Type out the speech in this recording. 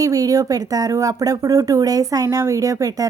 Video పెడతారు, అప్పుడప్పుడు 2 days అయినా వీడియో పెట్టారు.